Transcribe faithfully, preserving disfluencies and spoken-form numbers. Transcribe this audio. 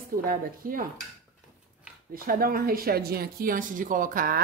Misturada aqui, ó. Deixa eu dar uma recheadinha aqui antes de colocar.